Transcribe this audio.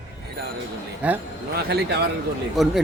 হ্যাঁ, নোয়াখালী টাওয়ারের গলি।